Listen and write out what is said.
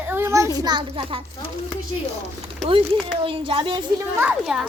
Uyuman için aldık zaten. Uyku şeyi o. Uyku oyuncağı. Bir film var ya.